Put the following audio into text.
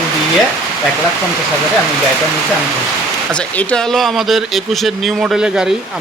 দিয়ে 1,50,000-এ আমি গাড়িটা নিয়েছি, আমি খুশি। আচ্ছা, এটা হলো আমাদের 21-এর নিউ মডেলের গাড়ি।